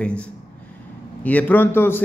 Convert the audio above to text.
Y de pronto